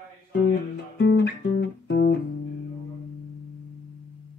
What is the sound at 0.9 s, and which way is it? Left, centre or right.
Music, left.